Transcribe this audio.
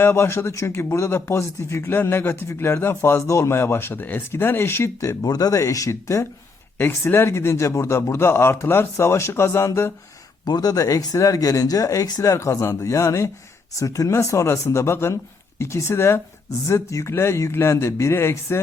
Başladı. Çünkü burada da pozitif yükler negatif yüklerden fazla olmaya başladı. Eskiden eşitti. Burada da eşitti. Eksiler gidince burada artılar savaşı kazandı. Burada da eksiler gelince eksiler kazandı. Yani sürtünme sonrasında bakın ikisi de zıt yükle yüklendi. Biri eksi.